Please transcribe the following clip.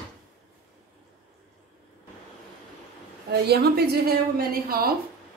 यहाँ पे जो है वो मैंने हाफ